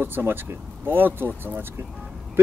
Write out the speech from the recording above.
समझ के, बहुत सोच समझ के।